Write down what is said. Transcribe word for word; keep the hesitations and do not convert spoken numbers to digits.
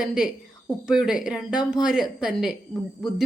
തന്റെ ഉപ്പയുടെ രണ്ടാം ഭാര്യ തന്നെ ബുദ്ധി.